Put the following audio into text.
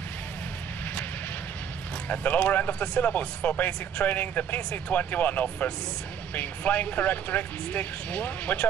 At the lower end of the syllabus for basic training, the PC-21 offers being flying characteristics which are